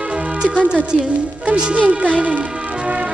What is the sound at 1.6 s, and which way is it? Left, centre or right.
Speech, right.